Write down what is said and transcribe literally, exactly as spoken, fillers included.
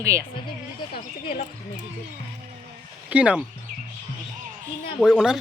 আছে। কি নাম ওই ওনার?